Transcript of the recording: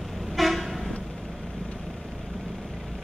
(no speech)